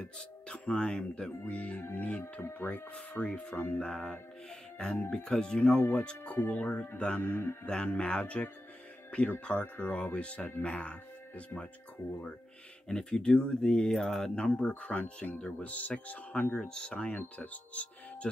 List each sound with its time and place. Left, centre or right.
0.0 s speech: centre
3.8 s speech: centre
7.6 s speech: centre
12.8 s speech: centre